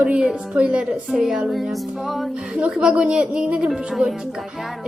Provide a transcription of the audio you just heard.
Spoiler serialu, nie? No chyba go nie nagram pierwszego odcinka.